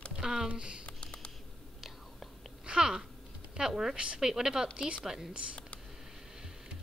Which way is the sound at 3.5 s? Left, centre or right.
Centre.